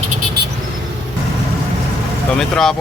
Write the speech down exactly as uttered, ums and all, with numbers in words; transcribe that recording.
તો મિત્રો, આ.